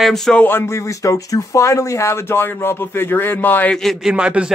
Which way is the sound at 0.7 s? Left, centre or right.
Left.